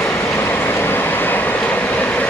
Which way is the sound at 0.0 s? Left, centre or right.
Left.